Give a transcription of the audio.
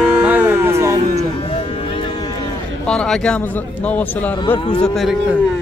Mayli aka, sog' bo'linglar. Mana akamizni novvoschalarini bir ko'rsataylikda.